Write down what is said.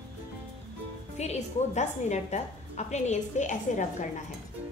फिर इसको 10 मिनट तक अपने नेल्स पे ऐसे रब करना है।